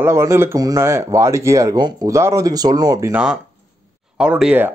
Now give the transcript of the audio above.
வருடங்களுக்கு முன்னே வாடிக்கையாக இருக்கும். உதாரணத்துக்கு சொல்லணும் அப்படின்னா அவருடைய